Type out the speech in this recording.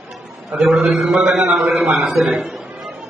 അതിവിടെ നിൽക്കുമ്പോൾ തന്നെ നമ്മുടെ മനസ്സിന്.